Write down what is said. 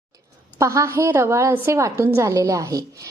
पहा, हे रवाळ असे वाटून झालेले आहे.